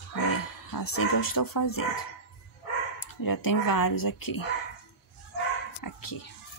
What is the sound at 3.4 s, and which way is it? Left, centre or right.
Speech, left.